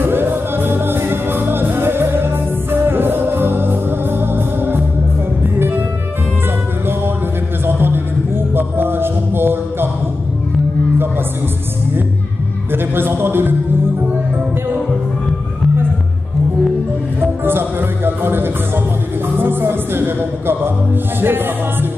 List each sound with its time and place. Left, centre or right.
0.0 s music: right
7.6 s music: right
12.7 s music: right
17.2 s music: right